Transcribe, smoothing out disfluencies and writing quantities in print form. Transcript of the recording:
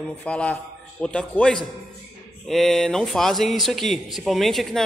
Não falar outra coisa, não fazem isso aqui, principalmente aqui na